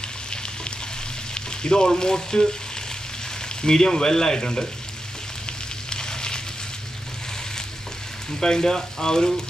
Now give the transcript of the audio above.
ഇത് almost medium well ആയിട്ടുണ്ട്. നമുക്കതിന്റെ ആ ഒരു